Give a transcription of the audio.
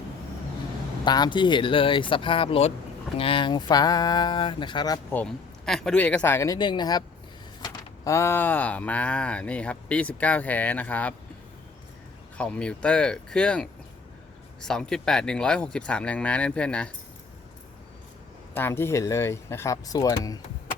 ตามที่เห็นเลยสภาพรถงางฟ้านะครับผมอ่ะมาดูเอกสารกันนิดนึงนะครับ มานี่ครับปี 19 แท้นะครับ คอมพิวเตอร์เครื่อง 2.8 163 แรงม้านั่นเพื่อนนะ ตามที่เห็นเลยนะครับ ส่วน